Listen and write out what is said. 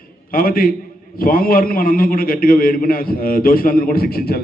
కాబట్టి స్వామివారిని మనందరం కూడా గట్టిగా వేడుకుని దోషులందరూ కూడా శిక్షించాలి.